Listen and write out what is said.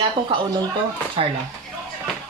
Atong kaunon to, char lang.